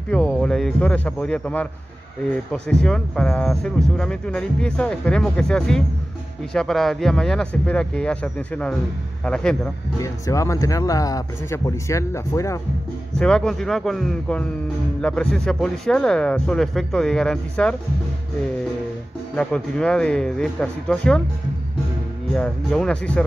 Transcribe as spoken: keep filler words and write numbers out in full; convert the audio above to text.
O la directora ya podría tomar eh, posesión para hacer seguramente una limpieza. Esperemos que sea así y ya para el día de mañana se espera que haya atención al, a la gente, ¿no? Bien, ¿se va a mantener la presencia policial afuera? Se va a continuar con, con la presencia policial a solo efecto de garantizar eh, la continuidad de, de esta situación y, y, a, y aún así se